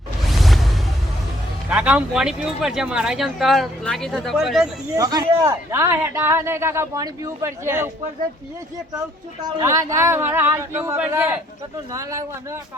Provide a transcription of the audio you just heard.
કાકા, હું પાણી પીવું પડશે, મારા જેમ તર લાગી તો જબ્બર. ઉપર જઈને પીએ છીએ. ના હેડા નહીં કાકા, પાણી પીવું પડશે. અરે ઉપર જઈને પીએ છીએ, કહું છું તારું. ના ના, મારા હાલ પીવું પડશે. તો ના લાવવા.